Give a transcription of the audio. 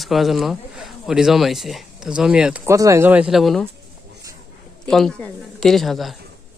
করার জন্য ওটি জমাইছে। তো জমিয়ে কত জানি জমাইছিল বনু? 30,000।